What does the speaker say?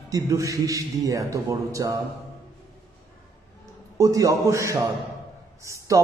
তীব্র শীষ দিয়ে এত বড় চাঁদ। অতি অকস্মাৎ।